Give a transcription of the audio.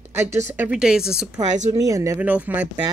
Every day is a surprise with me. I never know if my